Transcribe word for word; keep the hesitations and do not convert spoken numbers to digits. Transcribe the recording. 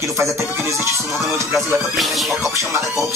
Faz é tempo que não existe isso, não, hoje o Brasil é campeão numa Copa chamada corrupção.